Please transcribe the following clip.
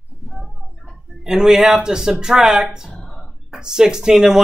And we have to subtract 16 and 1.